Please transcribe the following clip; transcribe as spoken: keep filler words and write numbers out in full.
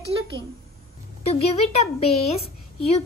Looking. To give it a base, you